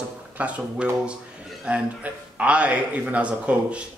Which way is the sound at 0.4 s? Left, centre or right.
Centre.